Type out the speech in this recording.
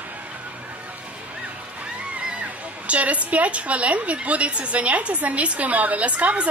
Через 5 хвилин відбудеться заняття з англійської мови. Ласкаво.